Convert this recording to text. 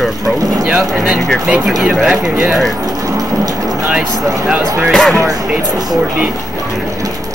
Approach. Yep, and then you get make you eat a back air, yeah. Right. Nice, though. That was very smart. Baits the forward B.